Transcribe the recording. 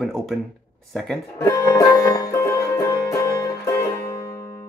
Open, open, second.